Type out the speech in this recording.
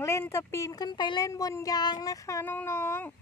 เล่นจะปีนขึ้นไปเล่นบนยางนะคะน้องๆ